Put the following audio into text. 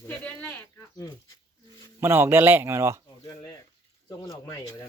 เดือนแรกเนาะ มันออกเดือนแรกแม่นบ่ ออกเดือนแรก ช่วงมันออกใหม่ว่าซั่น